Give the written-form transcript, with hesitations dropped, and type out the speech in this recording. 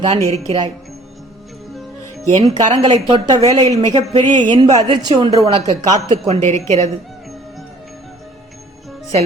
தான் இருக்கிறாய். என் கரங்களை தொட்ட வேளையில் மிகப்பெரிய இன்ப அதிர்ச்சி ஒன்று உனக்கு காத்து கொண்டிருக்கிறது.